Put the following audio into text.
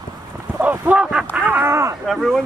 Oh, fuck! Everyone.